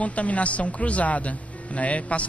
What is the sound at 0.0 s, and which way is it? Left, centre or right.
Speech, left.